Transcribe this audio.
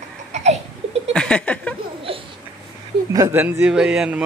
તો ધનજીભાઈ અને.